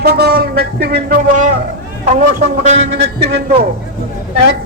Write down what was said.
সকল নেতৃবৃন্দ বা অঙ্গ সংগঠনের নেতৃবৃন্দ এক।